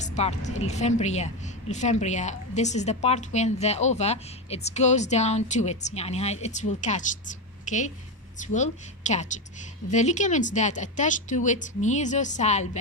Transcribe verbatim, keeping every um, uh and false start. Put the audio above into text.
Part ال fimbria ال fimbria this is the part when the ova it goes down to it، يعني هاي it will catch it, okay? It will catch it. The ligaments that attach to it, mesosalpinx.